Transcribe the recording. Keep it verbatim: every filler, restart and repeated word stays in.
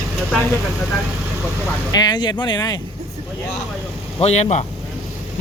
ตั้งด้วยกันตั้งกดกระบาด แอร์เย็นบ่เนี่ยนาย บ่เย็นบ่